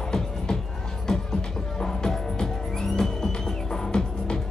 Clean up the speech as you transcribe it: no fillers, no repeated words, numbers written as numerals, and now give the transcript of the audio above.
(no speech)